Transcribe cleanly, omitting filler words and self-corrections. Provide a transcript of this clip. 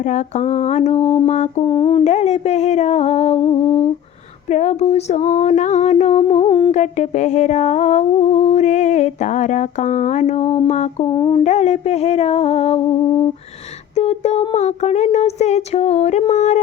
કાનોમાં કુંડળ પહેરાવું, પ્રભુ સોનાનો મુંગટ પહેરાવું રે, તારા કાનોમાં કુંડળ પહેરાવું. તું તો માખણનો સે છોર મારા.